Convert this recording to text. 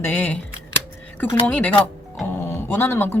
그 구멍이 내가 원하는 만큼.